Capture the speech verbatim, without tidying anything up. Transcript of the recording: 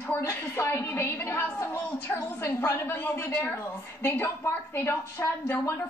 Tortoise Society. They even have some little turtles in front of them over there. Turtles. They don't bark, they don't shed. They're wonderful.